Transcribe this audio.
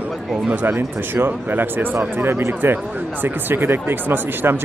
olma özelliğini taşıyor Galaxy S6 ile birlikte. 8 çekirdekli Exynos işlemci.